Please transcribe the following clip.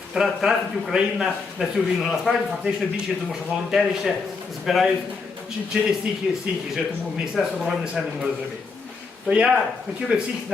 Тратить Україна на цю війну. Насправді фактично більше, тому що волонтери ще збирають через стільки, стільки ж, тому Міністерство оборони все не може зробити. То я хотів би всіх.